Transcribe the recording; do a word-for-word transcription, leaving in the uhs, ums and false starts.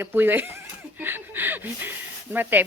ปุยเลย มาแตก.